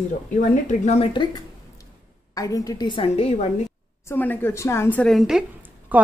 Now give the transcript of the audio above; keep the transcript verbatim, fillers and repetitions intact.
Zero. ఇవన్నీ trigonometric identities అండి ఇవన్నీ. సో మనకి వచ్చిన ఆన్సర్ ఏంటి?